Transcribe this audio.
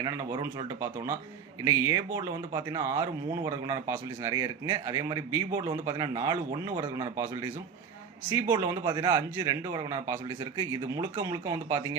என்னென்ன வரும்னு சொல்லிட்டு பார்த்தோம்னா, இன்றைக்கி ஏ போர்டில் வந்து பார்த்தீங்கன்னா 6-3 வரதுக்குண்டான பாசிபிலிட்டிஸ் நிறைய இருக்குங்க. அதே மாதிரி பி போர்டில் வந்து பார்த்தீங்கன்னா 4-1 வரதுக்குண்டான பாசிபிலிட்டிஸும், சி போர்டில் வந்து பார்த்தீங்கன்னா 5-2 வரதுக்குண்டான பாசிபிலிட்டிஸ் இருக்குது. இது முழுக்க முழுக்க வந்து பார்த்தீங்க.